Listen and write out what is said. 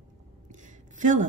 Philip.